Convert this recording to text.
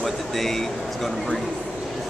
What the day is going to bring.